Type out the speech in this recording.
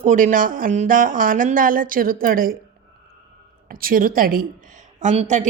కూడిన ఆనందాల చిరుతడి. అంతటి.